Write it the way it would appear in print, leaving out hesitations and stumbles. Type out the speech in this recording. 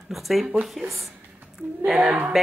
Nog twee potjes. En dan ben